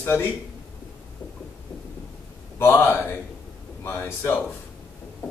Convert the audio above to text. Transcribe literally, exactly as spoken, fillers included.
Study by myself.